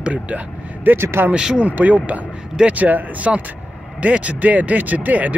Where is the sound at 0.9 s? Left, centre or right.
Right.